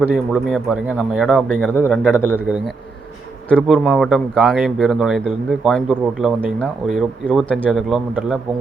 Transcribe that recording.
பதிவு முழுமையாக பாருங்கள். நம்ம இடம் அப்படிங்கிறது ரெண்டு இடத்துல இருக்குதுங்க. திருப்பூர் மாவட்டம் காங்கேயம் பேருந்து நிலையத்திலிருந்து கோயம்புத்தூர் ரோட்டில் வந்தீங்கன்னா ஒரு 25 கிலோமீட்டரில்.